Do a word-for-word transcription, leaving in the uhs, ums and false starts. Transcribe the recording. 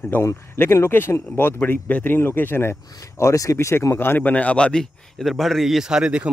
Down. लेकिन location बहुत बड़ी बेहतरीन लोकेशन है और इसके पीछे एक मकान ही बना है, आबादी इधर बढ़ रही है। ये सारे देखो।